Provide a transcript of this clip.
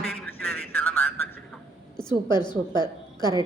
Machineries எல்லாம் manufacturing. Super super, correct.